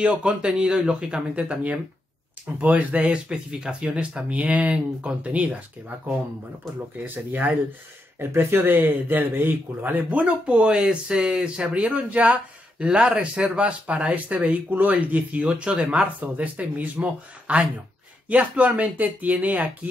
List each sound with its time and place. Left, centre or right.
0.0 s speech: right
3.1 s speech: centre
8.2 s speech: right
15.6 s speech: right